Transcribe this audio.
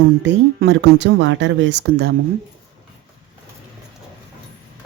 ఉంటే మరి కొంచెం వాటర్ వేసుకుందాము.